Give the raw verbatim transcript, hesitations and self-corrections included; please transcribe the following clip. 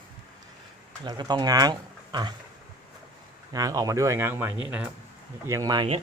เราก็ต้องง้างอ่ะ ง้างออกมาด้วยง้างออกมาอย่างนี้นะครับเอียงมาอย่างนี้